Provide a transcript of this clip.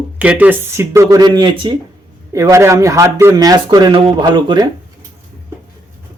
কেটে সিদ্ধ করে নিয়েছি। এবারে আমি হাত দিয়ে ম্যাশ করে নেব ভালো করে।